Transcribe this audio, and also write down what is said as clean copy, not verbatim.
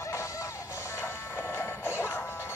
(no speech)